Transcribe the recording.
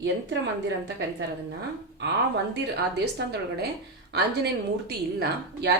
ಯಂತ್ರ ಮಂದಿರ ಅಂತ ಕರೀತಾರೆ ಅದನ್ನು. ಆ ಮಂದಿರ, ಆ ದೇವಸ್ಥಾನದೊಳಗಡೆ ಆಂಜನೇಯನ ಮೂರ್ತಿ ಇಲ್ಲ.